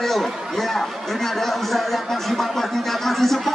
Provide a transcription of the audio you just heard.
Ya, ini adalah usaha yang maksimal pastinya, kasih.